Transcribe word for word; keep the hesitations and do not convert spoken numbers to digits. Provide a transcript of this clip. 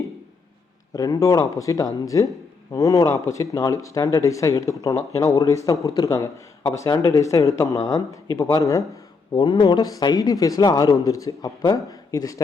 ரெண்டோட ஆப்போசிட் அஞ்சு, மூணோட ஆப்போசிட் நாலு. ஸ்டாண்டர்ட் டைஸாக எடுத்துக்கிட்டோம்னா, ஏன்னா ஒரு டைஸ் தான் கொடுத்துருக்காங்க. அப்போ ஸ்டாண்டர்ட் டைஸாக எடுத்தோம்னா இப்போ பாருங்கள், ஒன்னோட சைடு ஃபேஸில் ஆறு வந்துருச்சு. அப்போ இது.